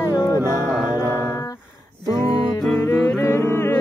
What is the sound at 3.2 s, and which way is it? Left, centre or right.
Humming, left.